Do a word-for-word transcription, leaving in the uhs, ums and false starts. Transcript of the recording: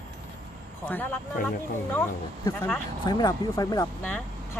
ขอน่ารักน่ารักนิดนึงเนาะนะคะ ไฟไม่ดับพี่ไฟไม่ดับ นะ